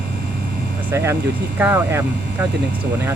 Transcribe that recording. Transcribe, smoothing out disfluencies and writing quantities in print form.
กระแสแอมป์อยู่ที่ 9 แอมป์9.10 นะครับ